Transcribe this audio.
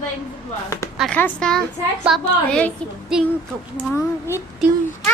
Emzik var. Arkadaşlar Yeter, çok babaya bağırıyorsun. gittim, kapıma gittim.